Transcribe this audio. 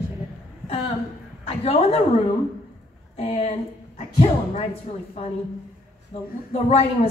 I go in the room and I kill him, right? It's really funny. The writing was